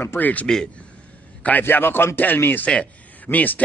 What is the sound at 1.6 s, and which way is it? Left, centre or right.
Speech, left.